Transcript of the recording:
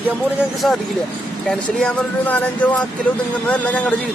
പോലും ഞങ്ങൾക്ക് സാധിക്കില്ല. ക്യാൻസൽ ചെയ്യാന്നുള്ളൊരു നാലഞ്ചോ വാക്കിൽ ഒതുങ്ങുന്നതല്ല ഞങ്ങളുടെ ജീവിതം.